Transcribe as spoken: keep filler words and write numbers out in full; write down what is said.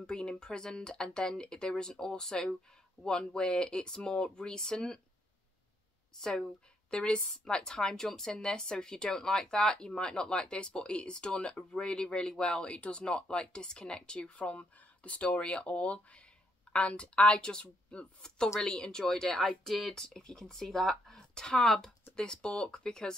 Being imprisoned, and then there is also one where it's more recent. So there is like time jumps in this, so if you don't like that, you might not like this, but it is done really, really well. It does not like disconnect you from the story at all, and I just thoroughly enjoyed it. I did, if you can see that, tab this book because